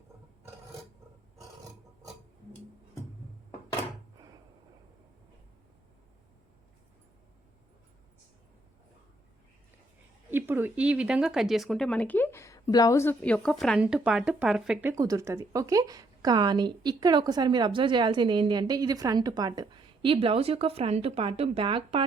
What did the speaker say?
ఇప్పుడు ఈ విధంగా కట్ చేసుకుంటే మనకి బ్లౌజ్ యొక్క ఫ్రంట్ పార్ట్ పర్ఫెక్ట్గా కుదురుతుంది. ఓకే, కానీ ఇక్కడ ఒకసారి మీరు అబ్జర్వ్ చేయాల్సింది ఏంటి అంటే ఇది ఫ్రంట్ పార్ట్. ఈ బ్లౌజ్ యొక్క front part back part.